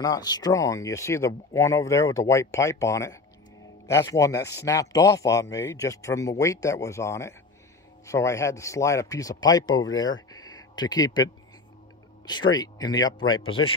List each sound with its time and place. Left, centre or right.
0.0 s speech: centre
10.3 s a sound: centre
12.3 s speech: centre